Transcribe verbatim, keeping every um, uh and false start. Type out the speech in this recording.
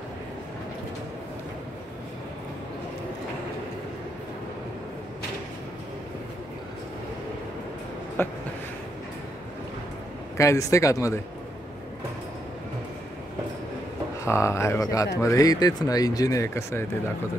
काय दिसतंय का आतमध्ये? हा आहे बघा आतमध्ये. हे इथेच ना इंजिन आहे, कसं आहे ते दाखवतं.